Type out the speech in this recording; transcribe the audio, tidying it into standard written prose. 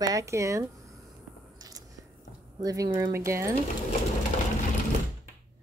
Back in living room again.